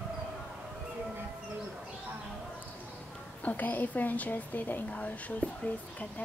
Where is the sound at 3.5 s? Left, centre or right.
Left.